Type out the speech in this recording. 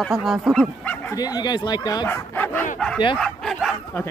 Ang aso. So do you guys like dogs? Yeah? Okay.